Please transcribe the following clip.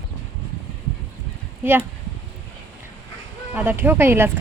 या. आता ठेव का हिलाच.